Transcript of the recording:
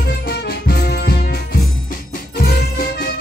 (no speech)